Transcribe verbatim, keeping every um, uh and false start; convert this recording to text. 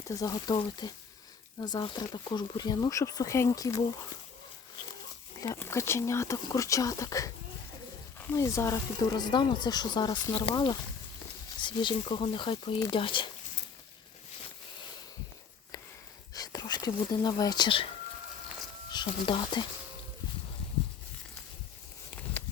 Заготовити на завтра також бур'яну, щоб сухенький був для каченяток, курчаток. Ну і зараз піду роздам оце, що зараз нарвала. Свіженького нехай поїдять. Ще трошки буде на вечір, щоб дати.